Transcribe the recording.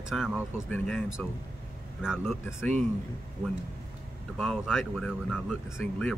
Time I was supposed to be in the game, so and I looked and seen when the ball was hiked or whatever, and I looked and seen Leah.